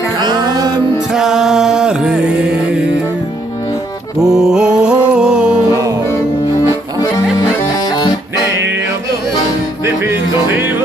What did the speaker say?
Cantare. Oh, oh, oh. Nero blu, dipinto di blu.